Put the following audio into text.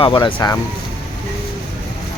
บ่ละสาม